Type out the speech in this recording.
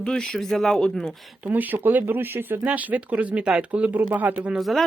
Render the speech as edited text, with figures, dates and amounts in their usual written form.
Що взяла одну, тому що коли беру щось одне, швидко розмітають. Коли беру багато, воно залежить.